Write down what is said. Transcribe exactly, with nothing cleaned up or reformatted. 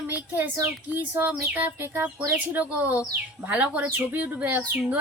মেখে সব কি সব makeup take up করেছিল গো, ভালো করে ছবি উঠবে সুন্দর।